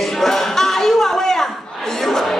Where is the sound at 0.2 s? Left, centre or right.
Centre.